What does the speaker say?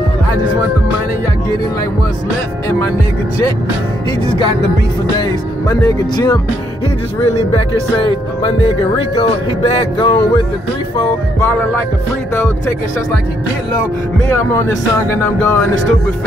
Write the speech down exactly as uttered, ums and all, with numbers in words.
I just want the money, I get it like what's left. And my nigga Jet, he just got the beat for days. My nigga Jim, he just really back here safe. My nigga Rico, he back on with the three four, ballin' like a free throw, taking shots like he get low. Me, I'm on this song and I'm going the stupid.